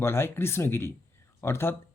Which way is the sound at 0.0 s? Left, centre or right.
Left.